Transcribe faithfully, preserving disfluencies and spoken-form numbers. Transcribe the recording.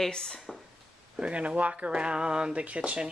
We're gonna walk around the kitchen.